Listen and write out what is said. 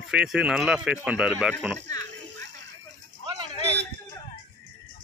Phase நல்லா face பண்ணுறாரு பேட்ஸ்மேனும்.